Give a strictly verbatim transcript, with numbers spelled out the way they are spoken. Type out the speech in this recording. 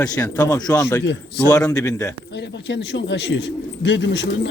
Kaşıyan tamam, şu anda Şu gö- duvarın dibinde. Hayır bak, kendi şu an kaşıyor. Göğ gümüşburun.